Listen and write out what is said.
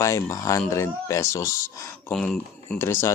500 pesos. Kung interesado.